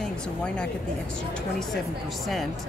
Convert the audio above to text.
So why not get the extra 27%